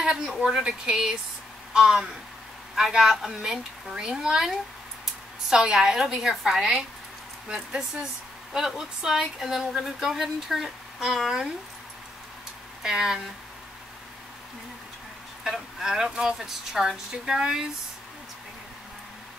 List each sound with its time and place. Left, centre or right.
0.0 s speech: centre
1.7 s a sound: centre
2.7 s speech: centre
12.8 s speech: centre
15.8 s speech: centre